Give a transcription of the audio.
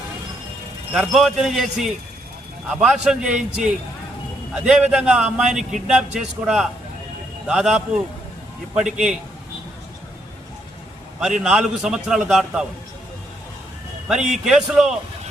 గర్భవతిని చేసి అబార్షన్ చేయించి అదేవిధంగా ఆ అమ్మాయిని కిడ్నాప్ చేసి కూడా దాదాపు ఇప్పటికీ మరి 4 సంవత్సరాలు దాటుతా ఉంది. మరి ఈ కేసులో